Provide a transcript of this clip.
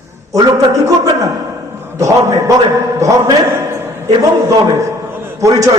ওই লোকটা কি করবেন না? ধর্মে, বলেন ধর্মের এবং দলের পরিচয়।